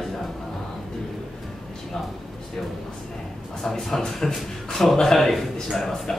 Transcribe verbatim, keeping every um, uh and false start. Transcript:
事なのかなっていう気がしておりますね。あさみさん、この流れで振ってしまいますが。